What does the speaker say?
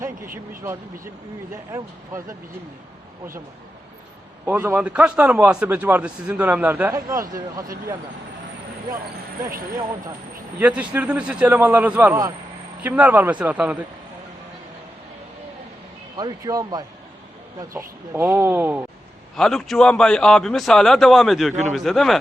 Kişimiz vardı bizim Üyü'de en fazla bizimdi o zaman. O zaman kaç tane muhasebeci vardı sizin dönemlerde? Pek azdı, hatırlayamam. Ya 5 tane ya 10 tane işte. Yetiştirdiğiniz hiç elemanlarınız var mı? Var. Kimler var mesela tanıdık? Haluk Civanbay. Yetişti. Oo. Haluk Cuvanbay abimiz hala devam ediyor günümüzde, değil mi?